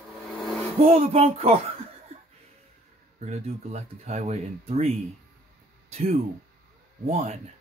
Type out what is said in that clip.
Whoa, the bump car! We're gonna do Galactic Highway in 3, 2, 1.